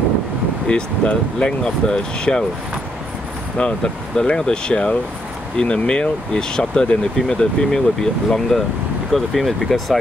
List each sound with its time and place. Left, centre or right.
0.7 s speech: left
3.5 s speech: centre